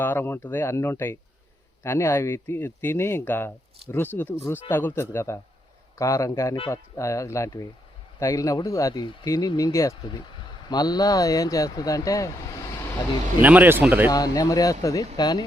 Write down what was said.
కారం ఉంటుంది, అన్నీ ఉంటాయి. కానీ అవి తిని ఇంకా రుచి తగులుతుంది కదా, కారం కానీ ఇలాంటివి తగిలినప్పుడు అది తిని మింగేస్తుంది. మళ్ళా ఏం చేస్తుంది అంటే అది నెమరేసుకుంటుంది. నెమరేస్తుంది. కానీ.